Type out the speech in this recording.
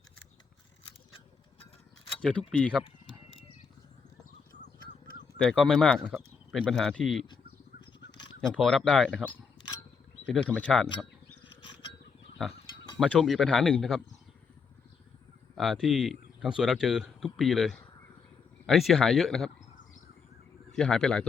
เจอทุกปีครับ แต่ก็ไม่มากนะครับ เป็นปัญหาที่ ยังพอรับได้นะครับ เป็นเรื่องธรรมชาตินะครับ มาชมอีกปัญหาหนึ่งนะครับ ที่ทางสวนเราเจอทุกปีเลย อันนี้เสียหายเยอะนะครับ เสียหายไปหลายต้น